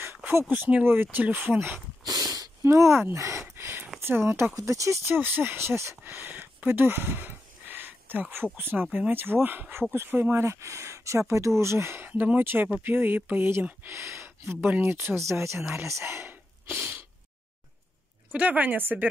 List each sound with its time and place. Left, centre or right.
0.0 s speech: right
2.0 s a sound: right
2.6 s speech: right
3.1 s a sound: right
4.0 s speech: right
4.6 s speech: right
5.1 s speech: right
6.0 s a sound: right
8.5 s speech: right
10.4 s speech: right
12.1 s speech: right
16.7 s a sound: right
18.3 s speech: right